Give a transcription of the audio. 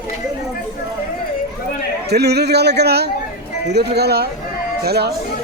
చెల్లి ఉదురు కాలక్కనా? ఉదుట్లు కాలా? ఎలా?